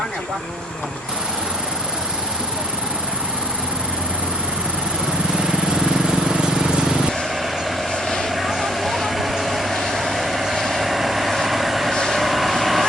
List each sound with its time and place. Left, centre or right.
5.4 s vehicle: centre
8.4 s vehicle: centre